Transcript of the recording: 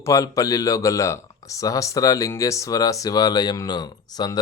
భూపాల్పల్లిలో గల సహస్రలింగేశ్వర శివాలయంను.